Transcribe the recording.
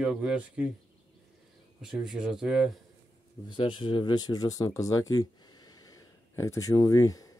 Ogóreczki. Oczywiście żartuję. Wystarczy, że w lesie już rosną kozaki. Jak to się mówi.